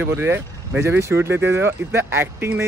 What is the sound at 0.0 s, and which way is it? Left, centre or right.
Speech, centre.